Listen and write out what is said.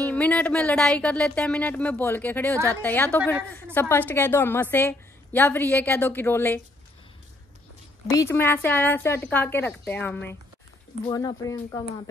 Minute में लड़ाई कर लेते हैं, मिनट में बोल के खड़े हो जाते हैं। या तो फिर स्पष्ट कह दो हम हंसे, या फिर ये कह दो कि रोले। बीच में ऐसे ऐसे अटका के रखते हैं हमें। वो ना प्रियंका वहां पे।